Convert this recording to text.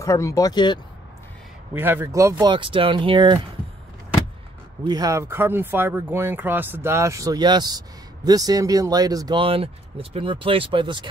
Carbon bucket. We have your glove box down here. We have carbon fiber going across the dash. So yes, this ambient light is gone and it's been replaced by this.